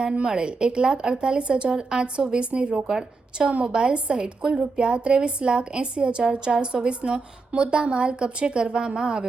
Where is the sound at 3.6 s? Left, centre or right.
Right.